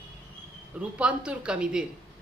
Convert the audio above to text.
রূপান্তরকামীদের।